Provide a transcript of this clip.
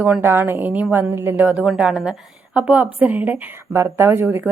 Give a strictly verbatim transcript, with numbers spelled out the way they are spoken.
കൊണ്ടാണ്, ഇനിയും വന്നില്ലല്ലോ അതുകൊണ്ടാണെന്ന്. അപ്പോൾ അപ്സരയുടെ ഭർത്താവ് ചോദിക്കുന്നത്.